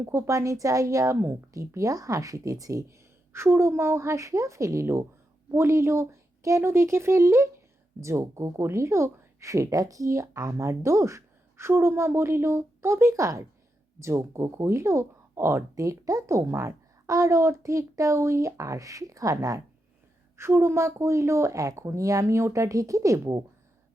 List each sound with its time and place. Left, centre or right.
0.0 s a woman's voice: right
15.7 s speech: right
20.3 s speech: right